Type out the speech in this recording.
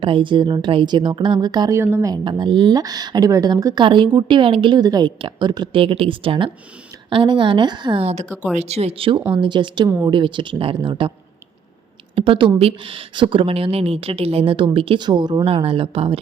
Try ചെയ്ത് നോക്കണം. നമുക്ക് കറിയൊന്നും വേണ്ട, നല്ല അടിപൊളിയായിട്ട് നമുക്ക് കറിയും കൂട്ടി വേണമെങ്കിലും ഇത് കഴിക്കാം, ഒരു പ്രത്യേക ടേസ്റ്റാണ്. അങ്ങനെ ഞാൻ അതൊക്കെ കുഴച്ച് വെച്ചു, ഒന്ന് ജസ്റ്റ് മൂടി വെച്ചിട്ടുണ്ടായിരുന്നു കേട്ടോ. ഇപ്പോൾ തുമ്പിയും സുക്രുമണിയൊന്നും എണീറ്റിട്ടില്ല. ഇന്ന് തുമ്പിക്ക് ചോറൂണാണല്ലോ, അപ്പോൾ അവർ